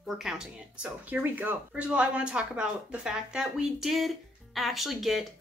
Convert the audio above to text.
We're counting it. So here we go. First of all, I want to talk about the fact that we did actually get